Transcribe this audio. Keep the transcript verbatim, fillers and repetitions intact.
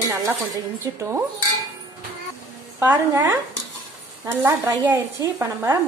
நல்லா கொஞ்சம் இஞ்சிட்டும். பாருங்க, நல்லா ட்ரை ஆயிடுச்சு. இப்போ நம்ம